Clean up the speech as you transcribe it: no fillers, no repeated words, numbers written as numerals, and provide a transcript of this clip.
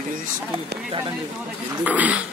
ఎందుకు?